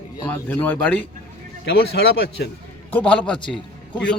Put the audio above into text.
আমার ধেনুয়ায় বাড়ি। কেমন সাড়া পাচ্ছেন? খুব ভালো পাচ্ছি, খুব।